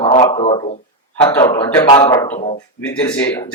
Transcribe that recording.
మనం హర్ట్ అవ్వటం, హర్ట్ అవటం అంటే బాధపడటము, ఇవి తెలిసే.